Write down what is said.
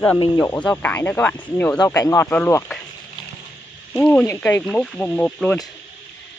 Giờ mình nhổ rau cải nữa các bạn, nhổ rau cải ngọt vào luộc. Những cây múp mụp mụp luôn.